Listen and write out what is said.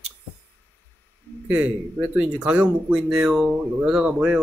오케이. 그랬더니 이제 가격 묻고 있네요. 여자가 뭐래요?